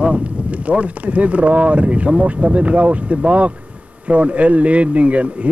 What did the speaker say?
Ja, den 12 februari så måste vi dra oss tillbaka från elledningen.